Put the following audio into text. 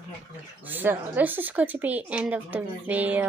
So this is going to be end of the video.